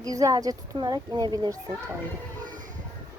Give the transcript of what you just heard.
Güzelce tutunarak inebilirsin kendi.